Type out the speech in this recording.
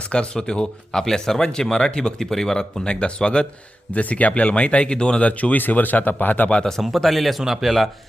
नमस्कार श्रोते हो, आपल्या सर्वांचे मराठी भक्ती परिवारात पुन्हा एकदा स्वागत. जसे की आपल्याला माहीत आहे की 2024 हे वर्ष आता पाहता पाहता संपत आलेले असून आपल्याला